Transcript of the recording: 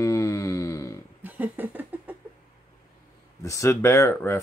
The Syd Barrett